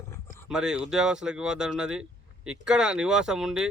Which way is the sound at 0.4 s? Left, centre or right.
Centre.